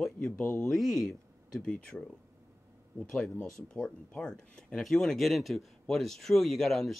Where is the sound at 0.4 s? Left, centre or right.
Left.